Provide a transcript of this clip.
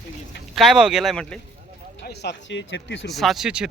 काय भाव गेलाय म्हटले? 736 रुपये. 736.